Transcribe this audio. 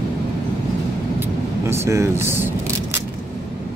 This is